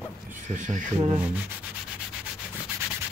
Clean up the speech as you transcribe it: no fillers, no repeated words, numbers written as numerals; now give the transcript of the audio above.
İstersen şöyle ben alayım.